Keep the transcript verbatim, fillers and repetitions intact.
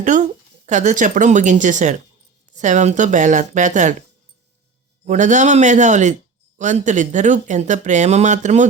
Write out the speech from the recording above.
అంటూ కథ చెప్పడం ముగించేశాడు శవంతో బేలా బేతాళుడు. గుణధామ మేధావులు వంతులిద్దరూ ఎంత ప్రేమ మాత్రము.